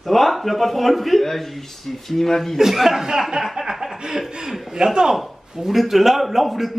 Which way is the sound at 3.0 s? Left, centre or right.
Centre.